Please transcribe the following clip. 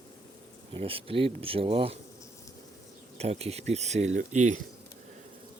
Розплід, бджола. Так їх підсилю. І